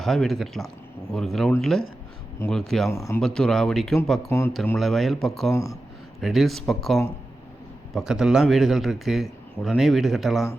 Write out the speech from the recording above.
வீடு கட்டலாம். ஒரு கிரவுண்டில் உங்களுக்கு அம்பத்தூர் ஆவடிக்கும் பக்கம், திருமுல்லைவாயல் பக்கம், ரெட்ஹில்ஸ் பக்கம், பக்கத்துலலாம் வீடுகள் இருக்குது. உடனே வீடு கட்டலாம்.